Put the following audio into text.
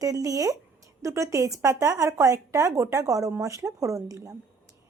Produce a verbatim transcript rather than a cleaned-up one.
তেল দিয়ে দুটো তেজপাতা আর কয়েকটা গোটা গরম মশলা ফোড়ন দিলাম।